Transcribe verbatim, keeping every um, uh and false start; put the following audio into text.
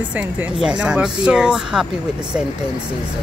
The sentence. Yes, I'm so happy with the sentences.